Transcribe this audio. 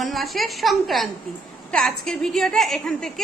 মাসের সংক্রান্তি। তো আজকের ভিডিওটা এখান থেকে।